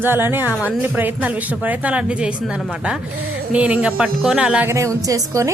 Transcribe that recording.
గుంజాలని ఆమె అన్ని ప్రయత్నాలు, విష్ణు ప్రయత్నాలు అన్ని చేసింది అనమాట. నేను ఇంకా పట్టుకొని అలాగనే ఉంచేసుకొని.